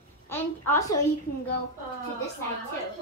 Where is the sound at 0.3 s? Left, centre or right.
Centre.